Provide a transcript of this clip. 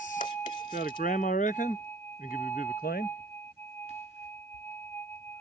About a gram, I reckon. And give it a bit of a clean.